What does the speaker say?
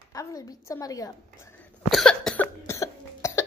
I really beat somebody up.